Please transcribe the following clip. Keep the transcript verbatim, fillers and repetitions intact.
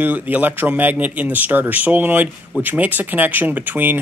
The electromagnet in the starter solenoid, which makes a connection between